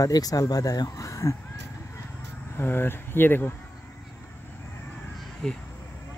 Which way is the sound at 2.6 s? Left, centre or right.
Left.